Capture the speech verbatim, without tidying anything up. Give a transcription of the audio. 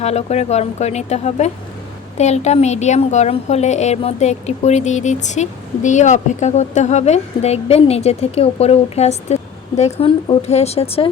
ভালো করে গরম করে নিতে হবে। তেলটা মিডিয়াম গরম হলে এর মধ্যে একটি পুরি দিয়ে দিচ্ছি, দিয়ে অপেক্ষা করতে হবে। দেখবেন নিজে থেকে উপরে উঠে আসতে। দেখুন উঠে এসেছে।